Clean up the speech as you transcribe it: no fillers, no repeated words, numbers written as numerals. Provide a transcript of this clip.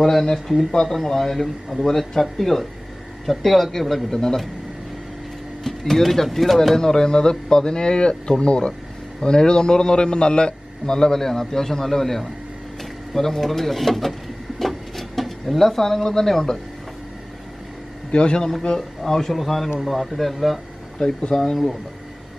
അതുപോലെ തന്നെ സ്റ്റീൽ പാത്രങ്ങളായാലും അതുപോലെ ചട്ടികളൊക്കെ ഇവിടെ കിട്ടുന്നുണ്ട്. ഈ ഒരു ചട്ടിയുടെ വില എന്ന് പറയുന്നത് 17.90. 17.90 എന്ന് പറയുമ്പോൾ നല്ല നല്ല വിലയാണ്, അത്യാവശ്യം നല്ല വിലയാണ്. പല മോഡൽ ചട്ടിയുണ്ട്, എല്ലാ സാധനങ്ങളും തന്നെ ഉണ്ട്. അത്യാവശ്യം നമുക്ക് ആവശ്യമുള്ള സാധനങ്ങളുണ്ട്. നാട്ടിലെ എല്ലാ ടൈപ്പ് സാധനങ്ങളും ഉണ്ട്.